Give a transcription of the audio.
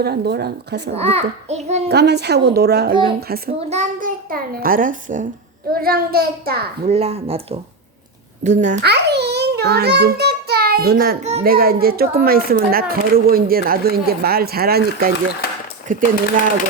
놀아, 놀아. 가서 아, 이건 까만색 하고 놀아. 얼른 가서. 노란 됐다네. 알았어. 노란 됐다. 몰라, 나도. 누나. 아니, 노란 됐다. 누나, 내가 이제 조금만 있으면 나 거르고 이제 나도 이제 말 잘하니까 이제 그때 누나하고.